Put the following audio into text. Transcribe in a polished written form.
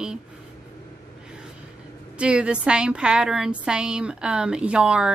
Do the same pattern, same yarn.